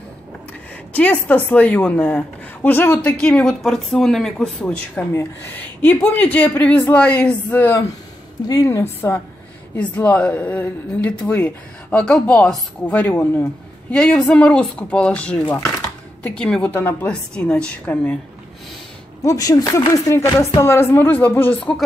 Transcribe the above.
Тесто слоеное, уже вот такими вот порционными кусочками. И помните, я привезла из Вильнюса, из Литвы, колбаску вареную. Я ее в заморозку положила. Такими вот она пластиночками. В общем, все быстренько достала, разморозила. Боже, сколько